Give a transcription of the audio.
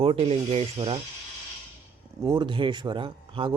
ಕೋಟಿಲಿಂಗೇಶ್ವರ, ಮೂರ್ಧೇಶ್ವರ ಹಾಗೂ.